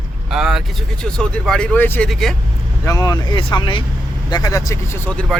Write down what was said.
আর কিছু কিছু সৌদির বাড়ি রয়েছে এদিকে, যেমন এই সামনেই দেখা যাচ্ছে কিছু সৌদির বাড়ি।